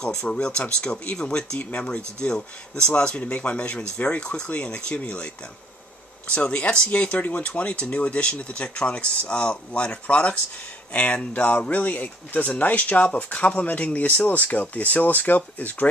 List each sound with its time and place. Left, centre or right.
0.2 s speech: centre
1.6 s speech: left
1.9 s speech: centre; by 15.9 s left